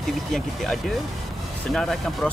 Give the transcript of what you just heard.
Aktiviti yang kita ada, senaraikan.